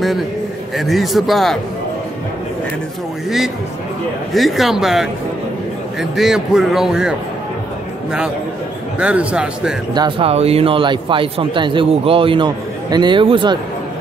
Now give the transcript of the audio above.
Minute, and he survived. And so he come back and then put it on him. Now, that is outstanding. That's how, you know, like fight sometimes it will go, you know, and it was a.